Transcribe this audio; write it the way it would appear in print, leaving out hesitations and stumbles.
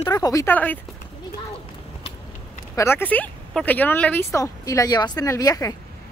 De Jovita, David. ¿Verdad que sí? Porque yo no la he visto y la llevaste en el viaje.